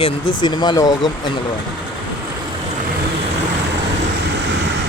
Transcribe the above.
എന്ത് സിനിമ ലോകം എന്നുള്ളതാണ്.